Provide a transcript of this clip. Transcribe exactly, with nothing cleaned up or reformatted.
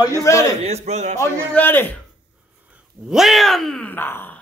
Are you ready? Yes, brother. Yes, brother. Are you ready? When?